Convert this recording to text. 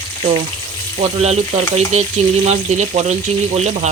তো পটল আলুর তরকারিতে চিংড়ি মাছ দিলে, পটল চিংড়ি করলে।